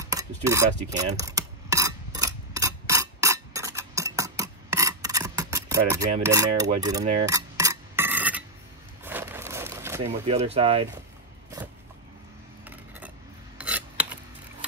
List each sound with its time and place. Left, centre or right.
0.0 s speech: centre
1.2 s mechanisms: centre
7.2 s filing: centre
9.0 s a sound: centre
10.0 s speech: centre
13.6 s filing: centre